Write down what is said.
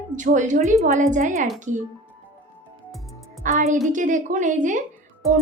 ঝোলঝোলই বলা যায় আর কি। আর এদিকে দেখুন এই যে।